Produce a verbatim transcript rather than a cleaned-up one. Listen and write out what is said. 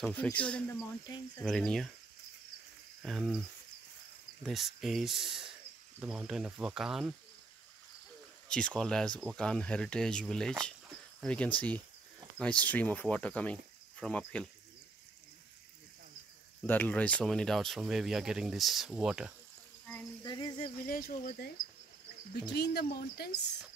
Some figs Show them the mountains as well. very Near, and this is the mountain of Wakhan, which is called as Wakhan Heritage Village, and we can see nice stream of water coming from uphill. That'll raise so many doubts from where we are getting this water. And there is a village over there between the mountains.